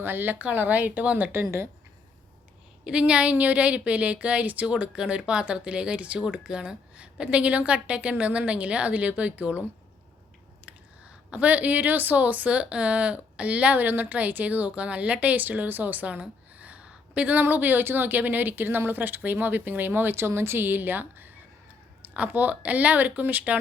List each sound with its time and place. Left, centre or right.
0.0 s a woman's voice: right
1.3 s speech: right
2.8 s a woman's voice: centre
11.3 s a woman's voice: right
16.2 s a sound: right
17.4 s a woman's voice: right